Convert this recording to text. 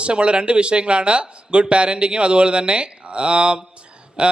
ആവശ്യമുള്ള രണ്ട് വിഷയങ്ങളാണ് ഗുഡ് പാരന്റിങ്ങും അതുപോലെ തന്നെ.